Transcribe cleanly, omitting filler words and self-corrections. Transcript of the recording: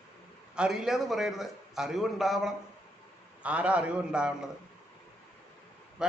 അറിയില്ല എന്ന് പറയരുത്, അറിവുണ്ടാവണം. ആരാ അറിവുണ്ടാവേണ്ടത്?